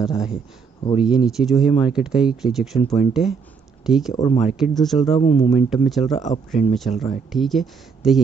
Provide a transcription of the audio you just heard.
रहा है। और ये नीचे जो है मार्केट का एक रिजेक्शन पॉइंट है, ठीक है। और मार्केट जो चल रहा है वो मोमेंटम में चल रहा है, अप ट्रेंड में चल रहा है, ठीक है। देखिए।